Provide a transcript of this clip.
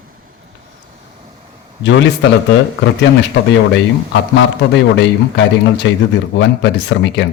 ജോലിസ്ഥലത്ത് കൃത്യനിഷ്ഠതയോടെയും ആത്മാർത്ഥതയോടെയും കാര്യങ്ങൾ ചെയ്തു തീർക്കുവാൻ പരിശ്രമിക്കേണ്ടതാണ്.